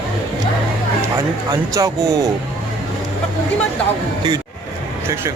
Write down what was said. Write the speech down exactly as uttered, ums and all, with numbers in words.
안, 안 짜고 딱 고기 맛이 나고. 되게 쉑쉑.